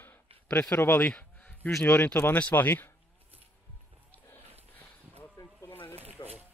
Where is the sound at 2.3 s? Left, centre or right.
Left.